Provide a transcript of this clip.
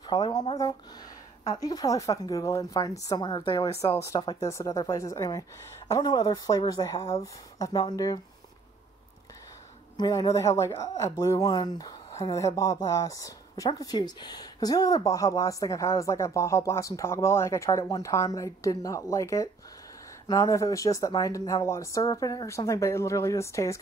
Probably Walmart though. You can probably fucking Google it and find somewhere they always sell stuff like this at other places. Anyway, I don't know what other flavors they have of Mountain Dew. I mean, I know they have like a blue one. I know they have Baja Blast, which I'm confused. Because the only other Baja Blast thing I've had was like a Baja Blast from Taco Bell. Like I tried it one time and I did not like it. And I don't know if it was just that mine didn't have a lot of syrup in it or something, but it literally just tastes